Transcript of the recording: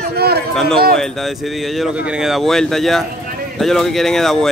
Dando vueltas, decidí. Ellos lo que quieren es dar vuelta ya. Ellos lo que quieren es dar vuelta.